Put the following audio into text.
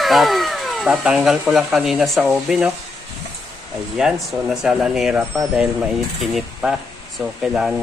Tatanggal ko lang kanina sa oven, no? Ayan, so nasa lanera pa dahil mainit-init pa. So kailangan